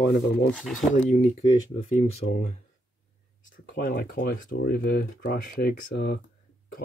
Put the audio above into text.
Carnival Monsters. This is a unique version of the theme song. It's quite an iconic story of the Drashigs.